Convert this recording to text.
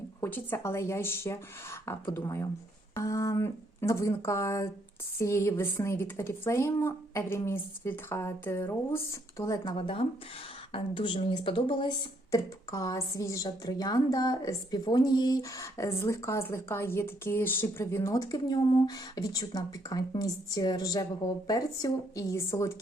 Хочеться, але я ще подумаю. Новинка цієї весни від Oriflame Every Mist Sweetheart Rose, туалетна вода. Дуже мені сподобалась. Терпка свіжа троянда з півонією, злегка-злегка є такі шипрові нотки в ньому, відчутна пікантність рожевого перцю і солодкі.